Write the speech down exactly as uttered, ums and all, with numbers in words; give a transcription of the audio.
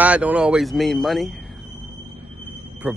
Don't always mean money.